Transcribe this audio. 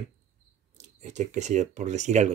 Qué sé yo, por decir algo.